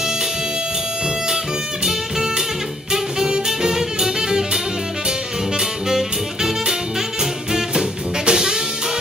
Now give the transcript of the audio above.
(no speech)